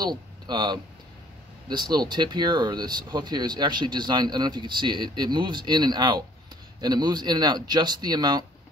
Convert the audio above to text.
This little tip here, or this hook here, is actually designed, I don't know if you can see it, it moves in and out. And it moves in and out just the amount.